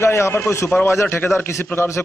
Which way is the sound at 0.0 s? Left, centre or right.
Left.